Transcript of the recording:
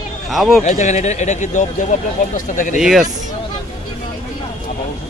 খাবো। এই দেখেন, এটা কি দেবো আপনার 50টা দেখেন। ঠিক আছে।